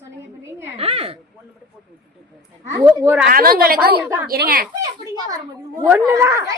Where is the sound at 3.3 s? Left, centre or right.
Right.